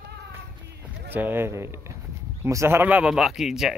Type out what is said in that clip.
जय मुसहरवा बाबा की जय।